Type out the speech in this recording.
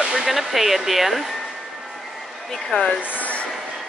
We're gonna pay in the end because